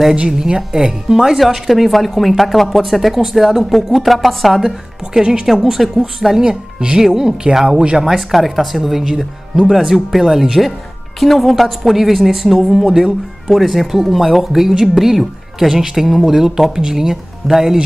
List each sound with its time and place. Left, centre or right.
0.3 s speech: centre
4.6 s speech: centre
5.5 s speech: centre
6.4 s speech: centre
11.1 s speech: centre
16.1 s speech: centre